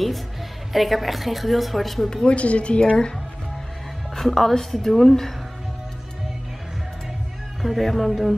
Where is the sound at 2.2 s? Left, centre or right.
Left.